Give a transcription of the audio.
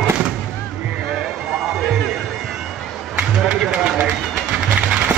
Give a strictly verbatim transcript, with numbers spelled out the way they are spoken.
ये है वहाँ पे।